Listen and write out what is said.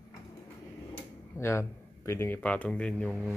Yan, pwedeng ipatong din yung